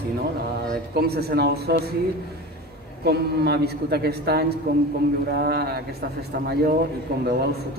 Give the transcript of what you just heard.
No? De com se sent el soci, com ha viscut aquest any, com viurà aquesta festa major i com veu el futur.